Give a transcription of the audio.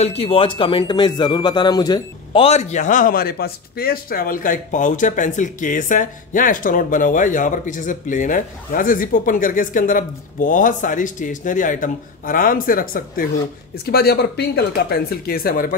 की watch comment में जरूर बताना मुझे। और यहाँ हमारे पास स्पेस ट्रैवल का एक पाउच है, पेंसिल केस है, यहाँ एस्ट्रोनॉट बना हुआ है, यहाँ पर पीछे से प्लेन है, यहाँ से जिप ओपन करके इसके अंदर आप बहुत सारी स्टेशनरी आइटम आराम से रख सकते हो। इसके बाद यहाँ पर पिंक कलर का पेंसिल केस है हमारे पास।